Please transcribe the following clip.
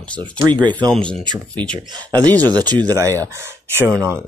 So three great films in triple feature. Now these are the two that I shown on.